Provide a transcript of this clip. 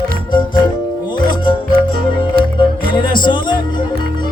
Oh! Eline sağlık.